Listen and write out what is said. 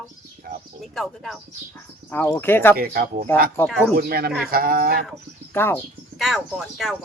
ครับผม มีเก่าคือเก่า เอาโอเคครับ โอเคครับผม ก็ขอบคุณ แม่น้ำนีครับ เก้า เก้าก่อนเก้า